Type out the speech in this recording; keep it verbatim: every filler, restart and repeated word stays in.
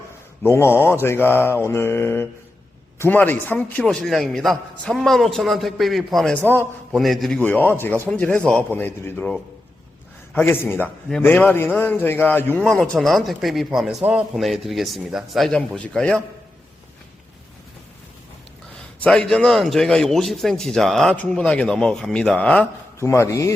농어 저희가 오늘 두 마리 삼 킬로그램 신량입니다. 삼만 오천 원 택배비 포함해서 보내드리고요. 제가 손질해서 보내드리도록 하겠습니다. 네 네 마리는 저희가 육만 오천 원 택배비 포함해서 보내드리겠습니다. 사이즈 한번 보실까요? 사이즈는 저희가 오십 센티미터자 충분하게 넘어갑니다. 두 마리.